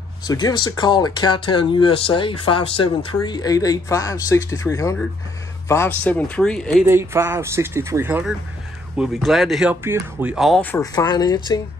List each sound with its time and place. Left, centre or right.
0.3 s speech: centre
6.9 s speech: centre